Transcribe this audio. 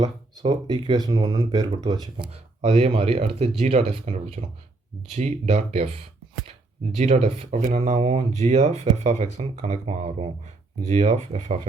So equation ஒன்றுன்னு பேர் கொடுத்து வச்சுப்போம். அதே மாதிரி அடுத்து G dot F கண்டுபிடிச்சிடும். G dot f, g dot f அப்படின்னு என்ன ஆகும்? G of F of எக்ஸ்ன்னு கணக்கு மாறும். G of f of.